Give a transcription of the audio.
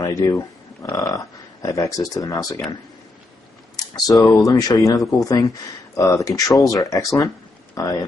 I do, I have access to the mouse again. So let me show you another cool thing. The controls are excellent. I